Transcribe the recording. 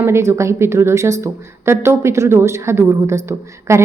जो काही पितृदोष असतो तर तो पितृदोष हा दूर होत असतो. कारण